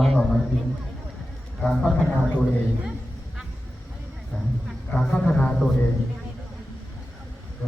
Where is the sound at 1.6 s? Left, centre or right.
Centre.